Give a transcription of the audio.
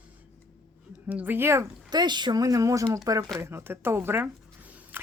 Є те, що ми не можемо перепригнути. Добре.